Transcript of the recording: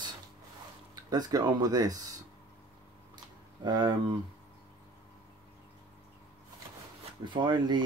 Let's get on with this. If I leave